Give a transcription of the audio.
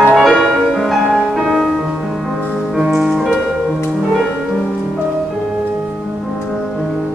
(no speech)